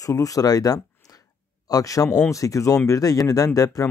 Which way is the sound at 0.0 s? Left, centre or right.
Left.